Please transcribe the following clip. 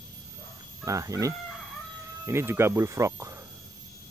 Nah, ini juga bullfrog.